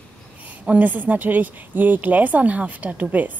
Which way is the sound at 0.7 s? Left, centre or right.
Right.